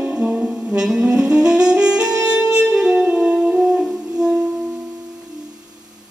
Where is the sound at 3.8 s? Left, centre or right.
Centre.